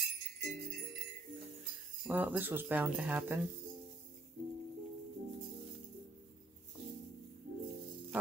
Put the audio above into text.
Well, this was bound to happen.